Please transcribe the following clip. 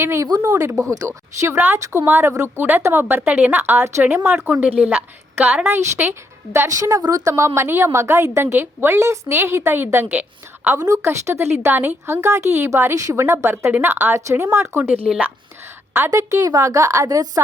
ನೀವು ನೋಡಿರಬಹುದು. ಶಿವರಾಜ್ ಕುಮಾರ್ ಅವರು ಕೂಡ ತಮ್ಮ ಬರ್ತಡೇನ ಆಚರಣೆ ಮಾಡ್ಕೊಂಡಿರ್ಲಿಲ್ಲ. ಕಾರಣ ಇಷ್ಟೇ, ದರ್ಶನ್ ಅವರು ತಮ್ಮ ಮನೆಯ ಮಗ ಇದ್ದಂಗೆ, ಒಳ್ಳೆ ಸ್ನೇಹಿತ ಇದ್ದಂಗೆ, ಅವನು ಕಷ್ಟದಲ್ಲಿದ್ದಾನೆ, ಹಂಗಾಗಿ ಈ ಬಾರಿ ಶಿವಣ್ಣ ಬರ್ತಡೇನ ಆಚರಣೆ ಮಾಡ್ಕೊಂಡಿರ್ಲಿಲ್ಲ. ಅದಕ್ಕೆ ಇವಾಗ ಅದರ.